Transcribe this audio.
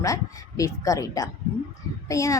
നമ്മളെ ബീഫ് കറി കേട്ടോ. അപ്പം ഞാൻ.